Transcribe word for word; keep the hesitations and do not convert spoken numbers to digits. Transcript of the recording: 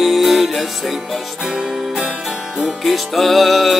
Sem pastor, porque está.